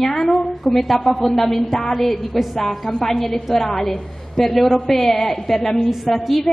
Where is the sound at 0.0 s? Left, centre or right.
Centre.